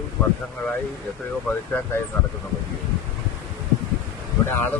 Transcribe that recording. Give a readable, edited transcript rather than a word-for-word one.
വർഷങ്ങളായി എത്രയോ പതിറ്റാണ്ടായി നടക്കുന്ന വഴിയാണ്. ഇവിടെ ആള്.